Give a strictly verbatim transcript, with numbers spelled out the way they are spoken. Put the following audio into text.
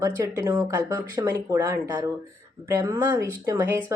కొబ్బరి చెట్టును కల్పవృక్షమని కూడా అంటారు. బ్రహ్మ, విష్ణు, మహేశ్వర.